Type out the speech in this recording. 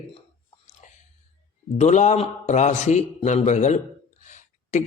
துலாம் ராசி நண்பர்கள்.